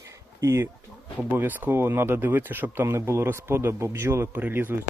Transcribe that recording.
І обов'язково треба дивитися, щоб там не було розплоду, бо бджоли перелізли.